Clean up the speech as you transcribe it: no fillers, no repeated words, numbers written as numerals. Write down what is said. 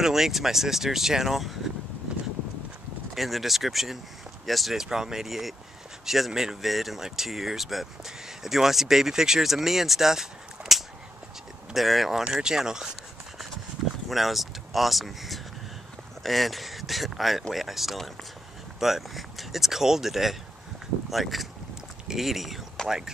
Put a link to my sister's channel in the description. Yesterday's Problem 88. She hasn't made a vid in like 2 years, but if you want to see baby pictures of me and stuff, they're on her channel. When I was awesome. And I still am. But it's cold today. Like 80, like.